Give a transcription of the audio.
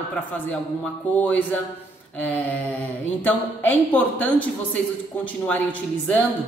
Para fazer alguma coisa. Então é importante vocês continuarem utilizando.